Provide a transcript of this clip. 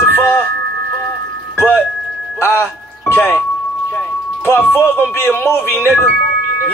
Far, but I can't. Part 4 gonna be a movie, nigga.